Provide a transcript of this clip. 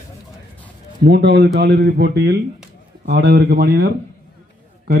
மூன்றாவது காலிறுதிப் போட்டியில் ஆடவிருக்கும் அணியினர்.